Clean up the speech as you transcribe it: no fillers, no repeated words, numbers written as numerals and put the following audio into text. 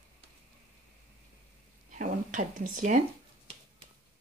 نحاول نقاد مزيان.